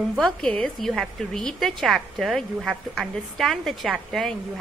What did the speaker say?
Homework is you have to read the chapter, you have to understand the chapter, and you